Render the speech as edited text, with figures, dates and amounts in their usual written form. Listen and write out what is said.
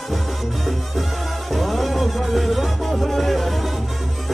Vamos a ver, vamos a ver.